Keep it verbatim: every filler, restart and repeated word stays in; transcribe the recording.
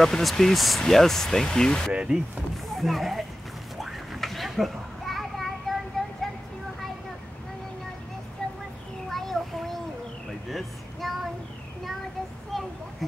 Up in this piece? Yes, thank you. Ready? Set. Dada, don't, don't jump too high. No, no, no, no. This jump with me while you're holding. Like this? No, no, the sand.